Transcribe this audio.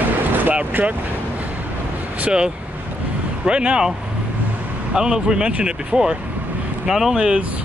Loud truck. So right now, I don't know if we mentioned it before, not only is